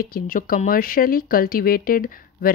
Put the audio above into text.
लेकिन जो commercially cultivated.